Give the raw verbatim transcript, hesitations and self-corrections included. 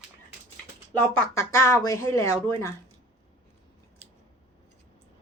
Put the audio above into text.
เราปักตะกร้าไว้ให้แล้วด้วยนะ